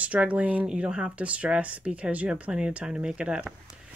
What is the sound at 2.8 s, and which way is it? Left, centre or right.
Speech, centre.